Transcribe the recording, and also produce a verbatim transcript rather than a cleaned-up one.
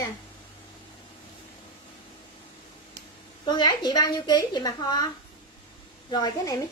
Con gái chị bao nhiêu ký chị Mạc Hoa? Rồi cái này mấy.